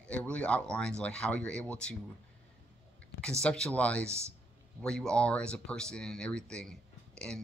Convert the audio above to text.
It really outlines like how you're able to conceptualize where you are as a person and everything. And